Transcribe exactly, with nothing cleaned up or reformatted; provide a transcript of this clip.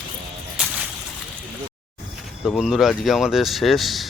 তো বন্ধুরা, আজকে আমাদের শেষ।